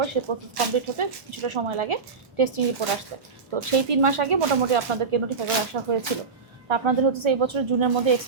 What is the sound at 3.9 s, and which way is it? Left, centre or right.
A woman's voice, right.